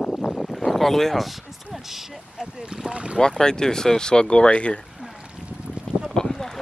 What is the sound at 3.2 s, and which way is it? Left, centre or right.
Speech, centre.